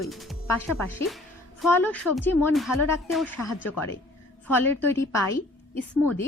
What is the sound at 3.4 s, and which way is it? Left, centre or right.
Speech, left.